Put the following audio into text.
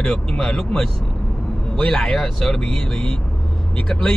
Được, nhưng mà lúc mà quay lại đó, sợ là bị cách ly.